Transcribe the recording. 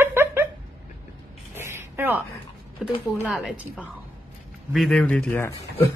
အဲ့တော့ဘသူပိုလှလဲကြည့်ပါဦး။ ပြီးသေးဘူးလေဒီက။